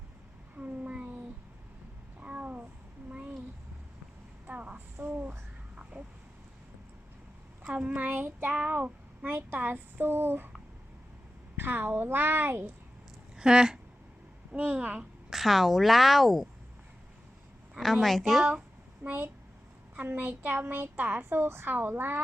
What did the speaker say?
ทำไมเจ้าไม่ต่อสู้เขา ทำไมเจ้าไม่ต่อสู้เขาไล่ ฮะ นี่ไง เขาเล่า เอาใหม่สิ ทำไมเจ้าไม่ต่อสู้เขาเล่า